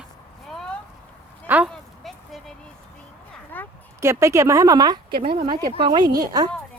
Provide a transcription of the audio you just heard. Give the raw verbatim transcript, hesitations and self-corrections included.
เอา เก็บไปเก็บมาให้มาม่าเก็บมาให้มาม่าเก็บกองไว้อย่างนี้อ่ะ.